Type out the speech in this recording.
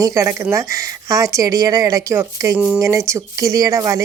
കിടക്കുന്ന ആ ചെടിയുടെ ഇടയ്ക്കൊക്കെ ഇങ്ങനെ ചുക്കിലിയുടെ വല.